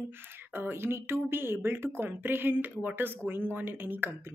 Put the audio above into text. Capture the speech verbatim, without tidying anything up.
Uh, you need to be able to comprehend what is going on in any company.